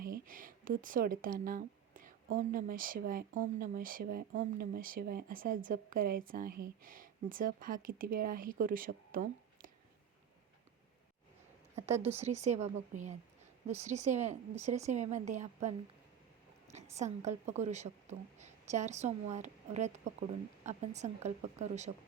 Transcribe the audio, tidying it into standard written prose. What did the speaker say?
आहे. दूध सोडताना ओम नमः शिवाय, ओम नमः शिवाय, ओम नमः शिवाय असा जप करायचा आहे. जप हा किती वेळाही करू शकतो. आता दुसरी सेवा बघूयात. दुसऱ्या सेवेमध्ये आपण संकल्प करू शकतो. 4 सोमवार व्रत पकडून आपण संकल्प करू शकतो.